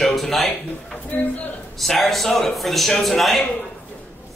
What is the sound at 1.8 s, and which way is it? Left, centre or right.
A man's voice, centre.